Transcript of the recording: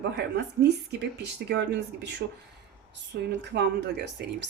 Karnabaharımız mis gibi pişti. Gördüğünüz gibi şu suyunun kıvamını da göstereyim.